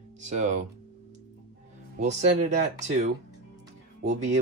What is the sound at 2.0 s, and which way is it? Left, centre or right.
Speech, right.